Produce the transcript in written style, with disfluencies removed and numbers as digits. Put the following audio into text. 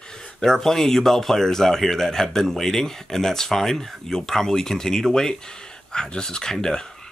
There are plenty of Yubel players out here that have been waiting, and that's fine. You'll probably continue to wait. Just is kind of...